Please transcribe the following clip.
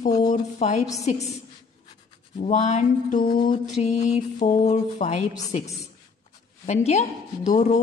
4 5 6, 1 2 3 4 5 6 बन गया। दो रो।